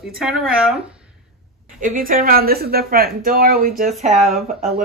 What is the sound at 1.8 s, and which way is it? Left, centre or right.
Speech, right.